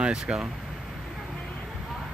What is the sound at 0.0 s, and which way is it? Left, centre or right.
Speech, centre.